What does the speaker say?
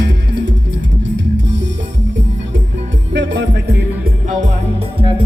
เธอก็สะกิดเอาไว้ฉัน